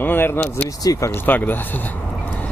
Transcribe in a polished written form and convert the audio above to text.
Ну, наверное, надо завести, как же так, да?